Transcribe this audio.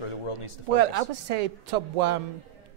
Where the world needs to focus? Well, I would say top one.